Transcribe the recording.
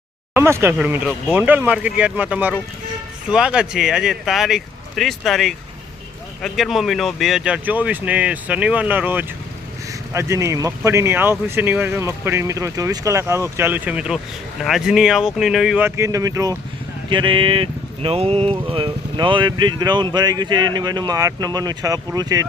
નમસ્કાર ખેડૂત મિત્રો, ગોંડલ માર્કેટ યાર્ડમાં તમારું સ્વાગત છે. આજે તારીખ 30 તારીખ 11મો મહિનો 2024ને શનિવારના રોજ આજની મગફળીની આવક વિશેની વાત કરીએ. મગફળીની મિત્રો 24 કલાક આવક ચાલુ છે મિત્રો. અને આજની આવકની નવી વાત કરીએ તો મિત્રો, અત્યારે નવું નવો વેબ્રિજ ગ્રાઉન્ડ ભરાઈ ગયું છે. એની બાજુમાં 8 નંબરનું છાપરું છે.